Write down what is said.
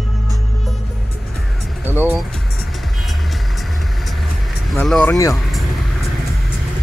Hello, നല്ല ഉറങ്ങിയോ?